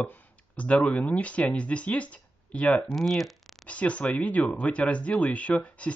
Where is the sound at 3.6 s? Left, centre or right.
Centre.